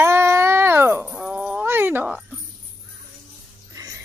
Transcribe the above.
ว โอ้ยเนาะ